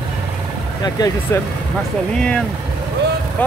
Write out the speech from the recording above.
E aqui é José Marcelino.